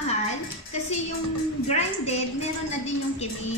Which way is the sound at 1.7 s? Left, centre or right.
Centre.